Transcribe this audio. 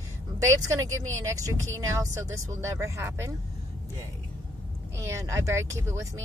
Babe's gonna give me an extra key now, so this will never happen. Yay. And I better keep it with me.